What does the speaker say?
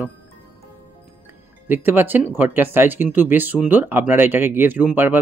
দেখতে পাচ্ছেন ঘরটার সাইজ কিন্তু বেশ সুন্দর। আপনারা এটাকে guest room purpose.